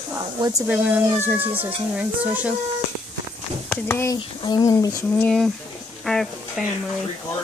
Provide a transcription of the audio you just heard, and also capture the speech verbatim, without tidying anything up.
What's up, everyone? I'm your Social. Today, I'm going to be showing you our family.